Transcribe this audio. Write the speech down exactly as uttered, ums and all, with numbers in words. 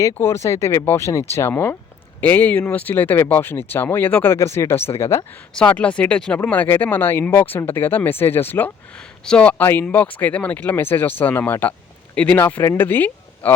ఏ course అయితే web option ఇచ్చామో, ఏ ఏ యూనివర్సిటీలో అయితే వెబ్ ఆప్షన్ ఇచ్చామో, ఏదో ఒక దగ్గర సీట్ వస్తుంది కదా. సో అట్లా సీట్ వచ్చినప్పుడు మనకైతే మన ఇన్బాక్స్ ఉంటుంది కదా మెసేజెస్లో. సో ఆ ఇన్బాక్స్కి అయితే మనకి ఇట్లా మెసేజ్ వస్తుంది అన్నమాట. ఇది నా ఫ్రెండ్ది.